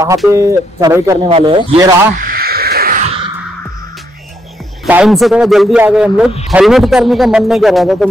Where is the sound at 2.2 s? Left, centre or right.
Right.